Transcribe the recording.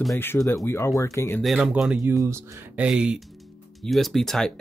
To make sure that we are working. And then I'm going to use a USB type